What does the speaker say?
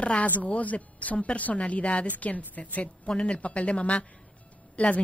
Rasgos, son personalidades quienes se ponen el papel de mamá las